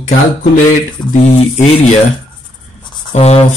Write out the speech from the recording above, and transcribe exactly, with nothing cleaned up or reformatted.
Calculate the area of